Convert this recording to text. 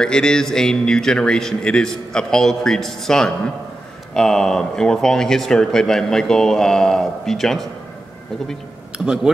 It is a new generation. It is Apollo Creed's son, and we're following his story, played by Michael B. Johnson. Michael B. I'm like, what?